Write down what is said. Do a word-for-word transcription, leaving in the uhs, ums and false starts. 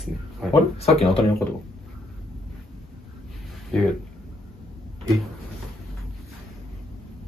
はい。あれ、さっきの当たりのこと。いやいや。え。